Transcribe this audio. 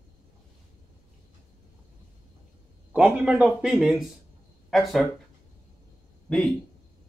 Complement of P means except B.